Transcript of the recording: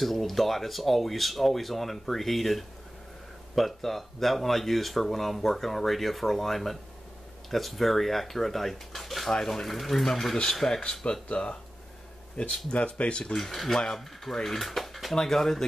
The little dot, it's always, always on and preheated. But that one I use for when I'm working on radio for alignment. That's very accurate. I don't even remember the specs, but that's basically lab grade. And I got it.